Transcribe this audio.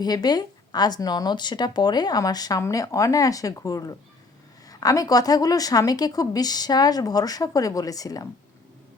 ভেবে আজ ননদ সেটা পরে আমার সামনে অনায়াসে ঘুরল। আমি কথাগুলো স্বামীকে খুব বিশ্বাস ভরসা করে বলেছিলাম।